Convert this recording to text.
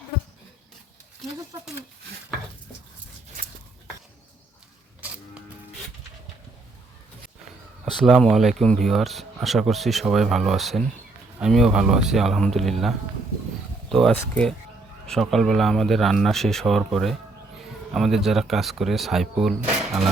আসসালামু আলাইকুম ভিউয়ার্স, আশা করছি সবাই ভালো আছেন। আমিও ভালো আছি আলহামদুলিল্লাহ। তো আজকে সকালবেলা আমাদের রান্না শেষ হওয়ার পরে আমাদের যারা কাজ করে সাইফুল,